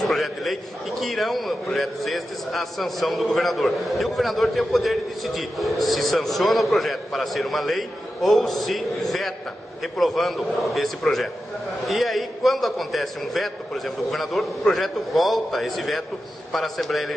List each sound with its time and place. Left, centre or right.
0.0 s a man's voice: centre